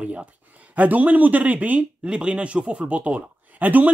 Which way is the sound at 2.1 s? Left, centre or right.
Right.